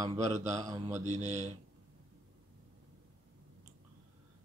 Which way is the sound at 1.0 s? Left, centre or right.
Right.